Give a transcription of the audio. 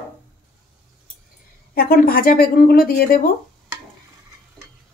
এখন ভাজা বেগুনগুলো দিয়ে দেব।